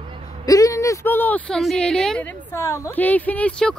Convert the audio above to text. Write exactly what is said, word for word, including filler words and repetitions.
Ürününüz bol olsun diyelim. Teşekkür ederim. Sağ olun. Keyfiniz çok